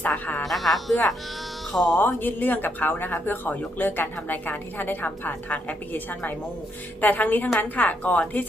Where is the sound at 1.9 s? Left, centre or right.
Left.